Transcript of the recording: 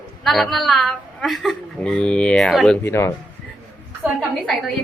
น่ารักน่ารัก เนี่ยเบิ่งพี่น้อง ส่วนกับนิสัยตัวเอง